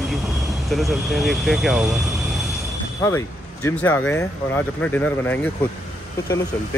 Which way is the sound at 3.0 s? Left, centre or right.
Centre.